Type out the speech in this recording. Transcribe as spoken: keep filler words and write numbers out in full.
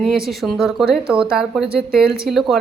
নিয়েছি সুন্দর করে। তো তারপরে যে তেল ছিল।